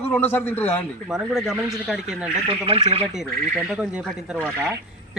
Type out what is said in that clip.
రెండోసారి తింటారు కదండి. మనం కూడా గమనించిన కాడికి ఏంటంటే కొంతమంది చేపట్టారు. ఈ పెంపకం చేపట్టిన తర్వాత.